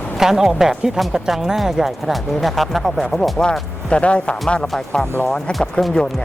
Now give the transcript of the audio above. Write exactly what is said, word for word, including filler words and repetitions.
การออกแบบที่ทำกระจังหน้าใหญ่ขนาดนี้นะครับ นักออกแบบเขาบอกว่าจะได้สามารถระบายความร้อนให้กับเครื่องยนต์เนี่ย